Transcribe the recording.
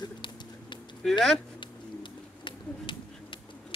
See that?